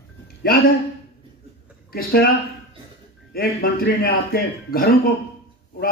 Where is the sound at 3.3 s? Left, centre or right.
Left.